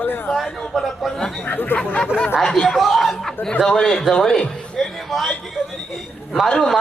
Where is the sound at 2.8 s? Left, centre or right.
Centre.